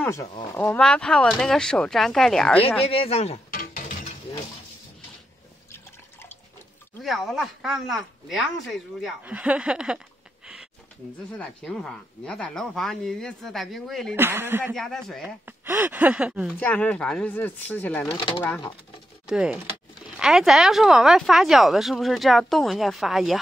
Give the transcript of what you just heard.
用手。我妈怕我那个手沾盖帘儿上。别脏手。煮饺子了，看没了？凉水煮饺子。你这是在平房，你要在楼房，你这是在冰柜里，你还能再加点水。这样式反正是吃起来能口感好。对，哎，咱要是往外发饺子，是不是这样动一下发也好？